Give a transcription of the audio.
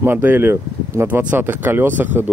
Модели на 20-х колесах идут.